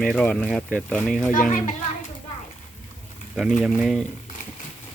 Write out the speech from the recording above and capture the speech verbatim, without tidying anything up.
ไม่รอดนะครับ แต่ตอนนี้เขายัง ต้องให้มันรอดให้จนได้ ตอนนี้ยังไม่